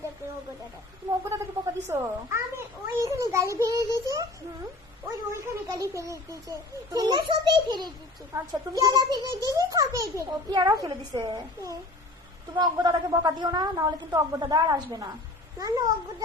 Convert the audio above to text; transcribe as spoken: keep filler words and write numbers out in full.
অজ্ঞ দাদা। তুমি অজ্ঞ দাদাকে বকা দিছো? আমি ওইখানে গাড়ি ফেলে দিয়েছে, ওই ওইখানে গাড়ি ফেলে দিয়েছে, ফেলে সবই ফেলে দিয়েছে। আচ্ছা, তুমি পেয়ারা ফেলে দিয়েছে, সবই ফেলে। ও, পেয়ারাও ফেলে দিছে। হ্যাঁ। তুমি অজ্ঞ দাদাকে বকা দিও না, নাহলে কিন্তু অজ্ঞ দাদা আর আসবে না। না না, অজ্ঞ।